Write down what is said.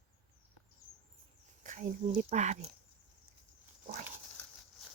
ไข่หนึ่งอยู่ในป่าพี่ โอ้ย